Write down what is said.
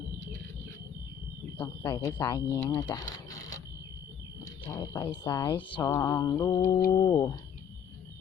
ต้องใส่ไฟฉายแยงอะจ้ะ ใช้ไฟฉายส่องดู